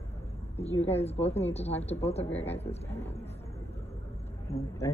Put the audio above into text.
You guys both need to talk to both of your guys' parents.